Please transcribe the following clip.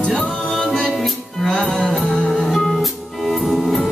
Don't let me cry.